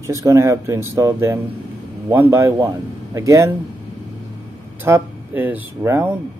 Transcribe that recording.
Just gonna have to install them one by one. Again, top is round.